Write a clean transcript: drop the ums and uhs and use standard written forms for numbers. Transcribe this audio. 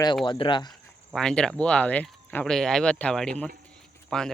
ઓદરા વાંદરા બહુ આવે. આપણે આવ્યા હતા વાડીમાં. પાંદડા.